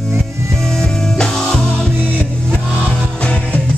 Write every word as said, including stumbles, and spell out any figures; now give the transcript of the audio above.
Darling, darling.